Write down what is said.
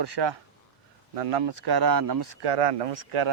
ವರ್ಷ ನನ್ನ ನಮಸ್ಕಾರ, ನಮಸ್ಕಾರ, ನಮಸ್ಕಾರ.